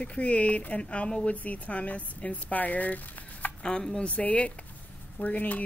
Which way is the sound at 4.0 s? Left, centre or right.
Left.